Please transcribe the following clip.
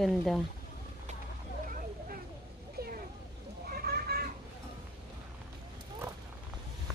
Ganda.